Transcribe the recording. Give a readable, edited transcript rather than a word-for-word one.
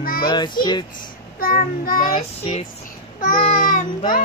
Bombashits, Bombashits, Bomba.